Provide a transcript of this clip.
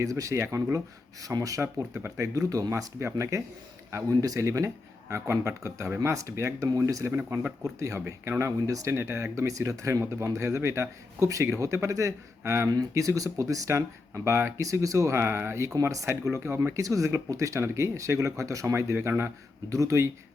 যাবে, সেই অ্যাকাউন্টগুলো সমস্যা পড়তে পারে। তাই দ্রুত মাস্ট বি আপনাকে উইন্ডোজ 11-এ কনভার্ট করতে হবে। মাস্ট বি একদম উইন্ডোজ 11-এ কনভার্ট করতেই হবে, কেননা উইন্ডোজ 10 এটা একদমই চিরতরের মধ্যে বন্ধ হয়ে যাবে। এটা খুব শীঘ্র হতে পারে যে কিছু কিছু প্রতিষ্ঠান বা কিছু কিছু ই কমার্স সাইটগুলোকে, কিছু কিছু যেগুলো প্রতিষ্ঠান আর কি, সেগুলোকে হয়তো সময় দেবে, কেননা দ্রুতই।